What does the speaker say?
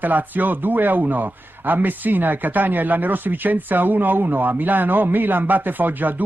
Lazio 2-1. A Messina, Catania e Lanerossi Vicenza 1-1. A Milano, Milan batte Foggia